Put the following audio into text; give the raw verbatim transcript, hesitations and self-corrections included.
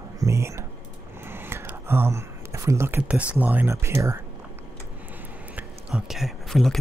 mean? Um, if we look at this line up here, okay, if we look at